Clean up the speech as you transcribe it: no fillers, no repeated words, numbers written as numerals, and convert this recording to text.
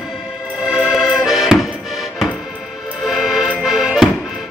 (no speech)